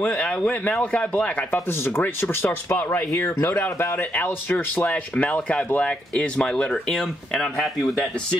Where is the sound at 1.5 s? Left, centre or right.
Left.